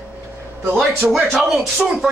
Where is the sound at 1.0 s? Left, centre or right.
Centre.